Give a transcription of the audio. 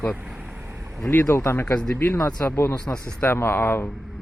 В Lidl там якась дебільна ця бонусна система, а